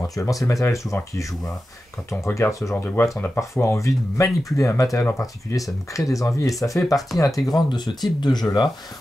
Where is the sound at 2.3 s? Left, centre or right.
Left.